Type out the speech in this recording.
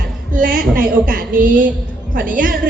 และในโอกาสนี้ขออนุญาต